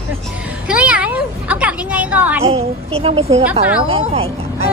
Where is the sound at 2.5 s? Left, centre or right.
Right.